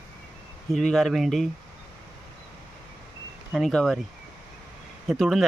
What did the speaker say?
हिरवीगार भेंडी आणि गवारी हे तोडून.